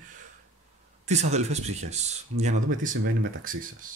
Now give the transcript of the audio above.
Τις αδελφές ψυχές, για να δούμε τι συμβαίνει μεταξύ σας.